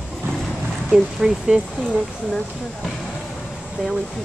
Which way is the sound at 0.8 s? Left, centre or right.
Centre.